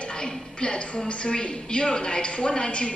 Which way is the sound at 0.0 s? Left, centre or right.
Left.